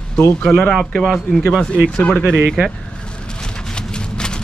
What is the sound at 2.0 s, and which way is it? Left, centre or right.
Speech, left.